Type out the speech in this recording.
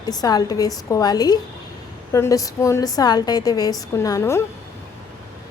Salt వేసుకోవాలి. 2 స్పూన్లు salt అయితే వేసుకున్నాను.